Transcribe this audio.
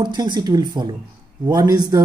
Things it will follow. One is the